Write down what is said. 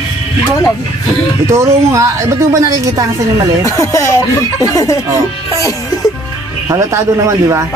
Hindi ko alam. Ituro mo nga. Eh, ba't mo ba nakikita ang sa inyo maliit? Oh. Halatado naman, di ba?